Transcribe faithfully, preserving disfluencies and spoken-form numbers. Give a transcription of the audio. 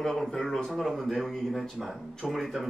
하고는 별로 상관없는 내용이긴 했지만 조문이 있다면.